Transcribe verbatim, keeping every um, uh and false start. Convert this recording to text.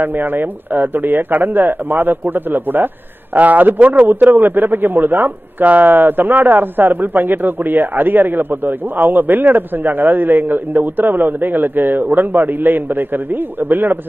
மேலாண்மை ஆணையம் அஹ், துடைய கடந்த மாத கூட்டத்தில் கூட அஹ், அது போன்ற உத்தரவுகளை பிறப்பிக்கும் பொழுதுதான் க- தமிழ்நாடு அரசு சார்பில் பங்கேற்றக்கூடிய அதிகாரிகளை பொறுத்த வரைக்கும் அவங்க வெளிநடப்பு செஞ்சாங்க. அதாவது இதுல எங்கள் இந்த உத்தரவுல வந்துட்டு எங்களுக்கு உடன்பாடு இல்லை என்பதை கருதி வெளிநடப்பு.